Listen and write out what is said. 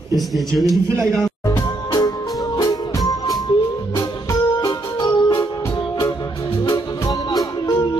Stay tuned if you feel like dancing.